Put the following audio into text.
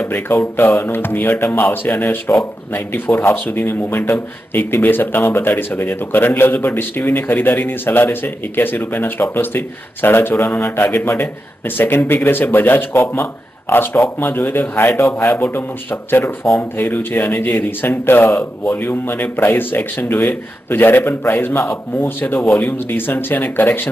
Breakout નો near ટર્મમાં આવશે અને સ્ટોક 94 હાફ સુધીની મોમેન્ટમ 1થી 2 સપ્તાહમાં બતાડી શકે છે. તો કરંટ લેવલ ઉપર ડિશ ટીવીની ખરીદારીની સલાહ રહેશે 81 રૂપિયાના સ્ટોપલોસથી 94.5ના ટાર્ગેટ માટે. અને સેકન્ડ પિક રહેશે બજાજ કોર્પમાં. આ સ્ટોકમાં જોઈએ તો હાઈ ટોપ હાઈ બોટમનું સ્ટ્રક્ચર ફોર્મ થઈ રહ્યું છે અને જે રિસન્ટ વોલ્યુમ અને પ્રાઇસ એક્શન જોઈએ તો જ્યારે પણ પ્રાઇસમાં અપમૂવ છે તો વોલ્યુમ્સ ડિસન્ટ છે અને કરેક્શન.